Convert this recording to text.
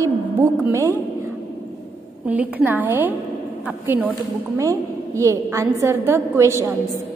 Book में लिखना है, आपकी नोटबुक में ये answer the questions.